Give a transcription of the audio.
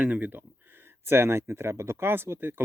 Відомо. Це навіть не треба доказувати.